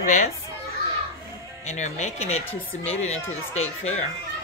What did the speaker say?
Vest, and they're making it to submit it into the state fair.